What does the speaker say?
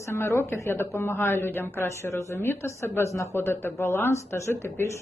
7 років я допомагаю людям краще розуміти себе, знаходити баланс та жити більш